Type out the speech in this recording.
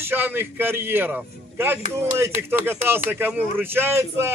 Песчаных карьеров. Как думаете, кто катался, кому вручается?